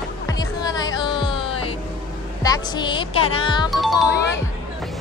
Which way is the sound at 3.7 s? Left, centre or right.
Centre.